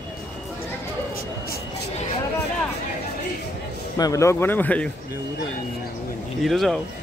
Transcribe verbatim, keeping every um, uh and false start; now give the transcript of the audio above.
मैं व्लॉग बने भाई हीरो साहब।